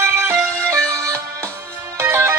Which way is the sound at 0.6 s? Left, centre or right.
Right.